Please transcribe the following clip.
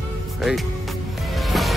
Okay.